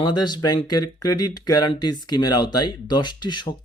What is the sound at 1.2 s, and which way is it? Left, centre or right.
Speech, left.